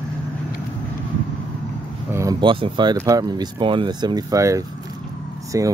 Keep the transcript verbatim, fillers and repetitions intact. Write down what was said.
Um, Boston Fire Department responding to seventy-five Saint.